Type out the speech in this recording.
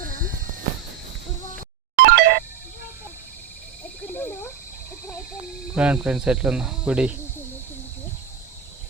చూడండి ఫ్రెండ్స్ ఎట్లుందో గుడి.